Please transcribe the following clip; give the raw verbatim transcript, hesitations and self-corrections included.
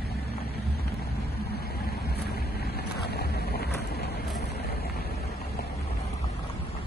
(no speech)